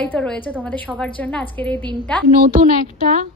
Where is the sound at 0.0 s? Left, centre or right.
Centre.